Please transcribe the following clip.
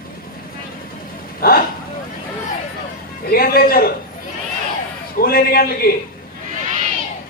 ఆ? ఎన్ని గంటలు లేచారు? స్కూల్ ఎన్ని గంటలకి?